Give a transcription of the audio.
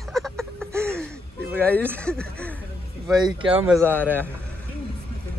Guys भाई क्या मजा आ रहा है।